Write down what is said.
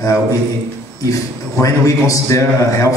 When we consider a health.